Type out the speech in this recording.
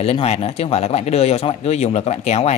Linh hoạt nữa, chứ không phải là các bạn cứ đưa vô xong bạn cứ dùng là các bạn kéo qua.